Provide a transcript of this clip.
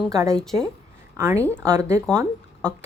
काढायचे आणि अर्धे कॉर्न.